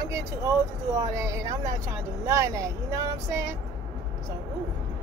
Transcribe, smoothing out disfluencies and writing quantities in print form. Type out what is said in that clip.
I'm getting too old to do all that, and I'm not trying to do none of that. You know what I'm saying? So, ooh.